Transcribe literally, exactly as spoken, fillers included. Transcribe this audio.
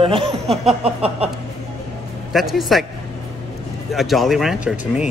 That tastes like a Jolly Rancher to me.